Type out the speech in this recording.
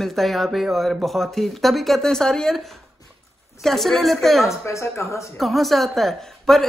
मिलता है यहाँ पे और बहुत ही, तभी कहते हैं सारे यार कैसे ले लेते हैं, पैसा कहाँ से आता है। पर।